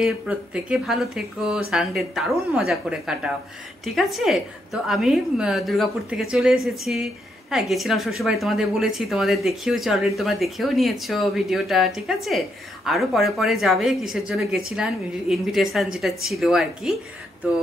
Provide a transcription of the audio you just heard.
প্রত্যেকে ভালো থেকো, সানডে দারুণ মজা করে কাটাও, ঠিক আছে? তো আমি দুর্গাপুর থেকে চলে এসেছি। হ্যাঁ, গেছিলাম শ্বশুরবাড়ি, তোমাদের বলেছি, তোমাদের দেখিয়েওছি অলরেডি, তোমরা দেখেও নিয়েছো ভিডিওটা, ঠিক আছে? আরও পরে পরে যাবে, কিসের জন্য গেছিলাম, ইনভিটেশন যেটা ছিল আর কি। তো।